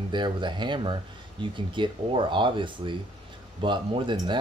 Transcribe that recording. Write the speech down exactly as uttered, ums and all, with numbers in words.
There with a hammer, you can get ore, obviously, but more than that,